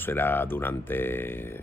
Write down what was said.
Será durante